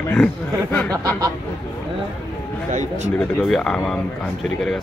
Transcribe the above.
देखो देखो अभी आम आम आम चोरी करेगा।